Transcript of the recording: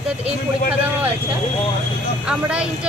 এই পরীক্ষা দেওয়া হয়েছে। আমরা।